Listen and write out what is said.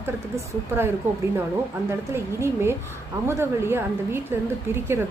பார்க்கறதுக்கு சூப்பராக இருக்கும் அப்படின்னாலும் அந்த இடத்துல இனிமே அமுதவள்ளியை அந்த வீட்டிலேருந்து பிரிக்கிறது.